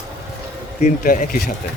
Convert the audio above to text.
তিনটা একই সাথে।